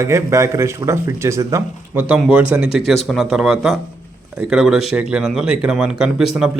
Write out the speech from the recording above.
అలాగే back rest కూడా fit చేసేద్దాం. మొత్తం బోల్ట్స్ అన్ని చెక్ చేసుకున్న తర్వాత ఇక్కడ కూడా షేక్ లేనందువల్ల ఇక్కడ మనకు కనిపిస్తున్న.